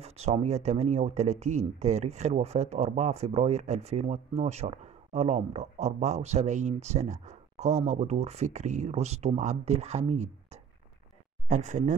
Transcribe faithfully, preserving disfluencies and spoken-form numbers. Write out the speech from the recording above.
تسعمائة وثمانية وثلاثين، تاريخ الوفاة أربعة فبراير ألفين واثناشر، العمر أربعة وسبعين سنة. قام بدور فكري رستم عبد الحميد. الفنان.